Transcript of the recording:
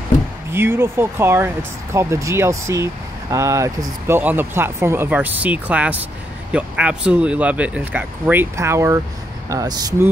Beautiful car. It's called the GLC because it's built on the platform of our C-Class. You'll absolutely love it. It's got great power, smooth.